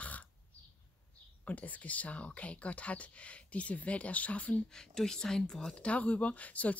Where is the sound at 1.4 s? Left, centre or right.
Left.